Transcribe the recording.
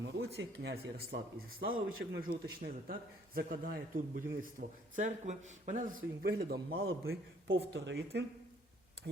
Році князь Ярослав Ізяславович, як ми вже уточнили, так, закладає тут будівництво церкви. Вона за своїм виглядом мала би повторити.